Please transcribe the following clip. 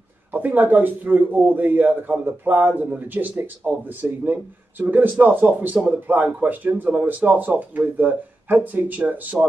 I think that goes through all the kind of the plans and the logistics of this evening. So we're going to start off with some of the planned questions, and I'm going to start off with the head teacher, Simon.